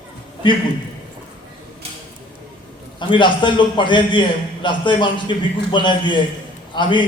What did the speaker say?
People. আমি রাস্তায় লোক পাঠিয়ে দিয়ে, রাস্তায় মানুষকে ভিক্ষুক বানায় দিয়ে আমি।